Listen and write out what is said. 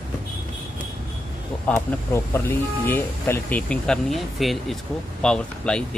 तो आपने प्रॉपरली ये पहले टेपिंग करनी है, फिर इसको पावर सप्लाई।